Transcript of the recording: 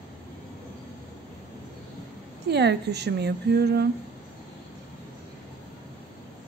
Diğer köşemi yapıyorum.